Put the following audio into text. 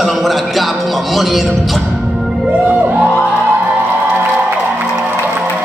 When I die, put my money in the.